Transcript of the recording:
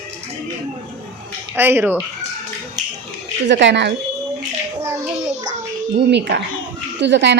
अय हिरो, तुझं काय नाव आहे? भूमिका. तुझं काय?